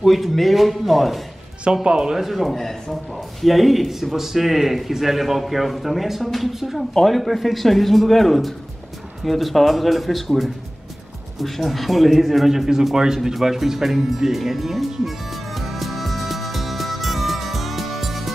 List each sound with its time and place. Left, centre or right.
0.0 s speech: centre
1.6 s speech: right
2.1 s speech: centre
11.3 s a sound: centre